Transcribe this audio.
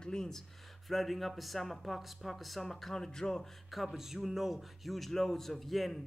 Leans, flooding up inside my pockets, pockets on my counter drawer, cupboards, you know, huge loads of yen.